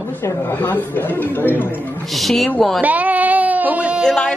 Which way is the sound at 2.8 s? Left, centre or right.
Centre.